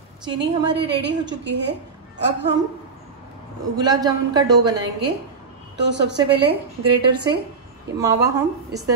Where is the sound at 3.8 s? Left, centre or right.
Centre.